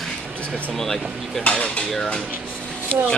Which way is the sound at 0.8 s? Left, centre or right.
Centre.